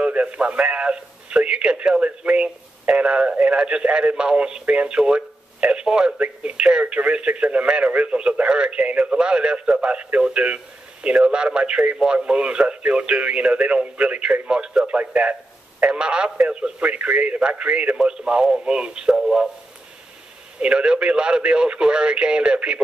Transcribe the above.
That's my mask. So you can tell it's me, and I just added my own spin to it. As far as the characteristics and the mannerisms of the Hurricane, there's a lot of that stuff I still do. You know, a lot of my trademark moves I still do. You know, they don't really trademark stuff like that. And my offense was pretty creative. I created most of my own moves. So, you know, there'll be a lot of the old school Hurricane that people